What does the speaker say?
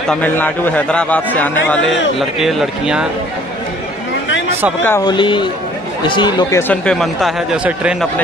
तमिलनाडु, हैदराबाद से आने वाले लड़के लड़कियां, सबका होली इसी लोकेशन पे मनता है। जैसे ट्रेन अपने।